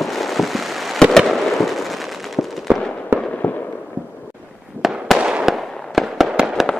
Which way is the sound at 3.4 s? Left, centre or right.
Left.